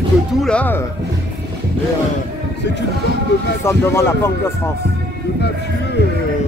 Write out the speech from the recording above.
Peu tout là. C'est une bande de Nous sommes devant la Banque de France. De mafieux.